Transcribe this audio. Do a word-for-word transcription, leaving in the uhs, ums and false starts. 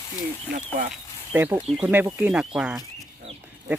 ที่หนักกว่า แต่พวกคุณแม่พุกกี้หนักกว่า ครับ แต่